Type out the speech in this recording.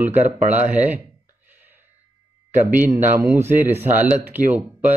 कर पढ़ा है? कभी नामूस रिसालत के ऊपर।